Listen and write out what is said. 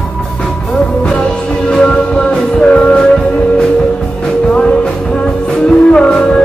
But without you on my side, morning comes to.